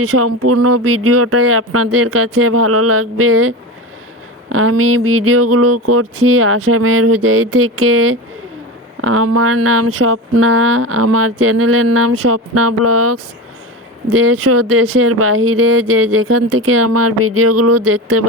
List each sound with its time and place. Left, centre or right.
0.0 s speech: right